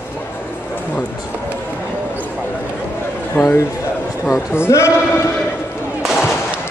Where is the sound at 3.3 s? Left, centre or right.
Left.